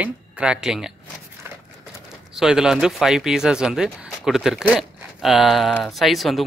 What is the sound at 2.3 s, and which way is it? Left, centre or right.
Speech, centre.